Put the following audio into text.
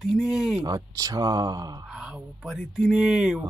तिने। अच्छा। हाँ, ऊपर एती ने।